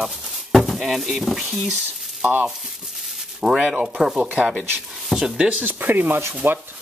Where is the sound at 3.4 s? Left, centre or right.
Centre.